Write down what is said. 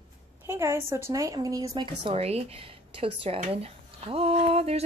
Hey guys, so tonight I'm gonna use my Cosori toaster oven. Oh, there's